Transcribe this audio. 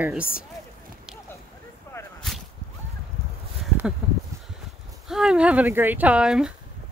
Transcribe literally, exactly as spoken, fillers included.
I'm having a great time.